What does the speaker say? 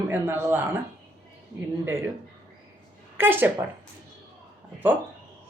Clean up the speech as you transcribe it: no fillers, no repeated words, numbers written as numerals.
എന്നുള്ളതാണ് എന്റെ ഒരു കാഴ്ചപ്പാട്. അപ്പോൾ.